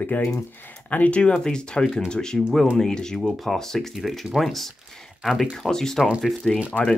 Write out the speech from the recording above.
The game. And you do have these tokens, which you will need as you will pass 60 victory points. And because you start on 15, I don't